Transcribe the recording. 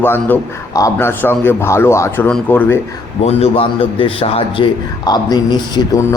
বান্ধব আপনার সঙ্গে ভালো আচরণ করবে। বন্ধু বান্ধবদের সাহায্যে আপনি নিশ্চিত উন্নতি।